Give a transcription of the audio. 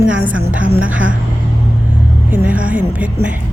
งานสั่งทำนะคะ เห็นไหมคะ เห็นเพชรไหม